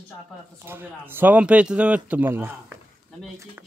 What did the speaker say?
Apparatda solib beramiz. Sog'in paytidan o'tdi mollar. Nimaki.